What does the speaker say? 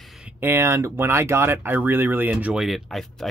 And when I got it, I really, really enjoyed it. I